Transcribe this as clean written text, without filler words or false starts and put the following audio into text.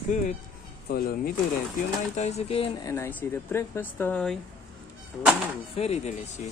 Good. Follow me to review my toys again, and I see the breakfast toy. Oh, very delicious.